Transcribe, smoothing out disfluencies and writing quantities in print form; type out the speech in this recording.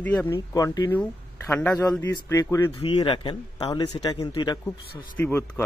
যদি আপনি কন্টিনিউ ঠান্ডা জল দিয়ে স্প্রে করে ধুইয়ে রাখেন তাহলে সেটা কিন্তু এটা খুব স্বস্তি বোধ করে।